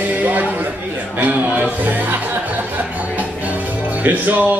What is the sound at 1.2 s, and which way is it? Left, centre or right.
Speech, right.